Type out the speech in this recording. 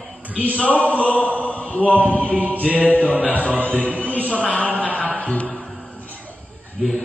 Iso uga wong pijet to Mbah Sodik iku iso rawan takabur. Nggih.